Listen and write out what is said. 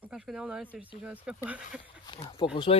Kažkodėl norisi išsižiot kvėpuot. Fokusuoji.